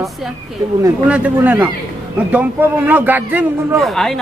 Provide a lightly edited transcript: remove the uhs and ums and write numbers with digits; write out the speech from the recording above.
Ti bune, bune, ti bune na. Dompo mu nahu gaji mu nggomi doho. Aina.